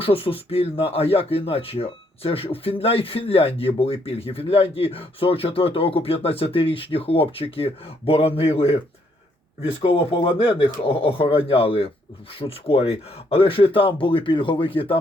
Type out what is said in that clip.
Що суспільна, а як іначе? Це ж навіть в Фінляндії були пільги. В Фінляндії 44 року 15-річні хлопчики боронили військовополонених, охороняли в Шуцкорі, але ж і там були пільговики, там.